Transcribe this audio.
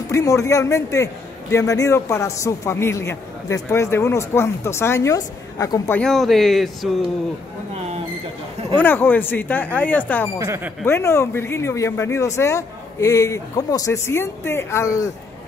Primordialmente, bienvenido para su familia, después de unos cuantos años, acompañado de su... Una muchacha. Una jovencita, ahí estamos. Bueno, Virgilio, bienvenido sea. ¿Cómo se siente al